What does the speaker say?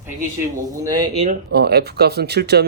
125분의 1, F 값은 7.